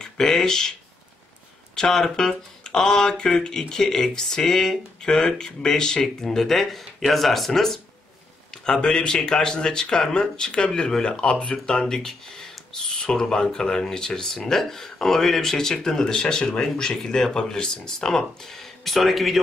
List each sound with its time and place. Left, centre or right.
0.0 s speech: centre
1.8 s speech: centre
8.6 s speech: left
10.7 s speech: centre
11.0 s speech: left
11.8 s speech: centre
18.9 s speech: centre